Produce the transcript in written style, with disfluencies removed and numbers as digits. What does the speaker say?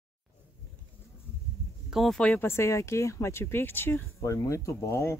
Como foi o passeio aqui, Machu Picchu? Foi muito bom.